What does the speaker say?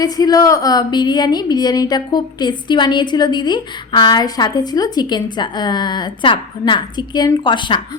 ছিল বিরিয়ানি, বিরিয়ানিটা খুব টেস্টি বানিয়েছিল দিদি। আর সাথে ছিল চিকেন চাপ, না চিকেন কষা।